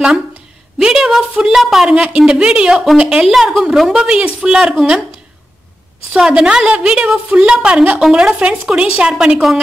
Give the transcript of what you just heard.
வீடியோவை ஃபுல்லா பாருங்க. இந்த வீடியோ உங்க எல்லாருக்கும் ரொம்பவே யூஸ்ஃபுல்லா இருக்குங்க. ஸோ அதனால வீடியோவை ஃபுல்லா பாருங்க. உங்களோட ஃப்ரெண்ட்ஸ் கூடயும் ஷேர் பண்ணிக்கோங்க.